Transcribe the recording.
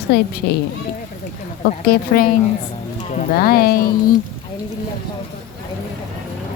Subscribe చేయండి. Okay friends, bye.